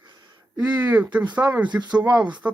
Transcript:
І тим самим зіпсував.